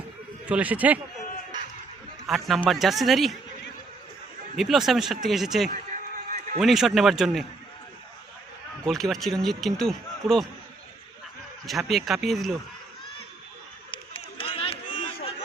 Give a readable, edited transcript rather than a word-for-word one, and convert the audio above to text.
চলে এসেছে 8 নাম্বার জার্সিধারী বিপ্লব seven star থেকে এসেছে উইনিং শট নেবার জন্যে। গোলকিপার চিরঞ্জিত কিন্তু পুরো ঝাঁপিয়ে কাঁপিয়ে দিল।